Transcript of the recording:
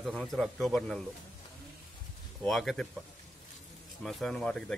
గత సంవత్సరం అక్టోబర్ నెలలో వాకతిప్ప శ్మశాన వాటికి.